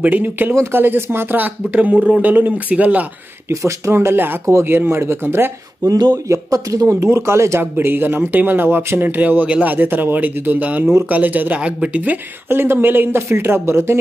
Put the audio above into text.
ನೀವು ಕೆಲವೊಂದು ಕಾಲೇಜಸ್ ಮಾತ್ರ ಹಾಕ್ಬಿಟ್ರೆ 3 ರೌಂಡಲ್ಲೂ ನಿಮ್ಗೆ ಸಿಗಲ್ಲ. ನೀವು ಫಸ್ಟ್ ರೌಂಡಲ್ಲೇ ಹಾಕುವಾಗ ಏನು ಮಾಡಬೇಕಂದ್ರೆ ಒಂದು 70ರಿಂದ ಒಂದು 100 ಕಾಲೇಜ್ ಹಾಕ್ಬಿಡಿ. ಈಗ ನಮ್ಮ ಟೈಮಲ್ಲಿ ನಾವು ಆಪ್ಷನ್ ಎಂಟ್ರಿ ಆವಾಗೆಲ್ಲ ಅದೇ ಥರ ಮಾಡಿದ್ದು, ಒಂದು 100 ಕಾಲೇಜ್ ಆದರೆ ಹಾಕ್ಬಿಟ್ಟಿದ್ವಿ. ಅಲ್ಲಿಂದ ಮೇಲೆಯಿಂದ ಫಿಲ್ಟರ್ ಆಗಿ ಬರುತ್ತೆ.